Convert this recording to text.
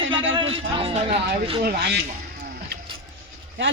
আগে কোনো রান।